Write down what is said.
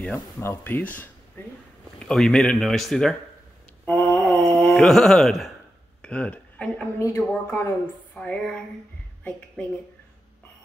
Yep, mouthpiece. Right. Oh, you made a noise through there? Good. Good. I need to work on fire, like making it.